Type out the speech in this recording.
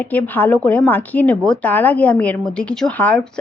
এটাকে ভালো করে মাখিয়ে নেব। তার আগে আমি এর মধ্যে কিছু হার্বস